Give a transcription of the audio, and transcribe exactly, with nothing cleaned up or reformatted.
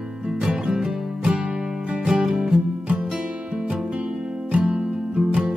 (no speech)